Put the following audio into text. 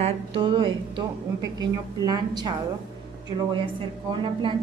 Todo esto un pequeño planchado. Yo lo voy a hacer con la plancha.